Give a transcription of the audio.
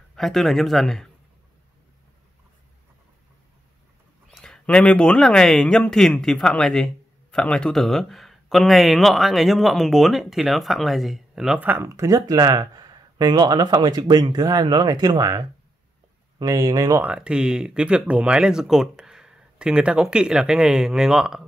24 là Nhâm Dần này. Ngày 14 là ngày Nhâm Thìn thì phạm ngày gì? Phạm ngày Thụ Tử. Còn ngày Ngọ, ngày Nhâm Ngọ mùng 4 ấy, thì nó phạm ngày gì? Nó phạm thứ nhất là ngày Ngọ nó phạm ngày Trực Bình, thứ hai là nó là ngày Thiên Hỏa. Ngày Ngọ thì cái việc đổ mái lên dựng cột thì người ta cũng kỵ là cái ngày Ngọ.